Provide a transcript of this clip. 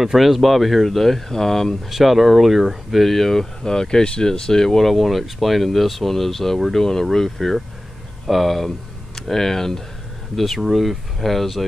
Friends, Bobby here today. Shot an earlier video, in case you didn't see it. What I want to explain in this one is we're doing a roof here, and this roof has a